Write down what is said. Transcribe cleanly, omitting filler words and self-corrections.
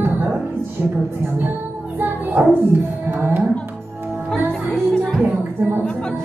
Pawełek jest dzisiaj policjantem. Oliwka. Piękny motyw.